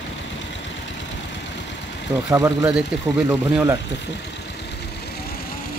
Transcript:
তো খাবারগুলো দেখতে খুবই লোভনীয় লাগতেছে।